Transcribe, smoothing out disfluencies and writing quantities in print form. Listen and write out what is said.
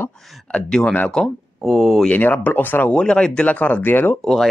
اديوها معكم، ويعني رب الأسرة هو اللي غيدي la carte ديالو.